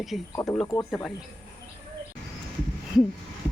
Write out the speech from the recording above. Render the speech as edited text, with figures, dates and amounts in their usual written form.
দেখি কতগুলো করতে পারি।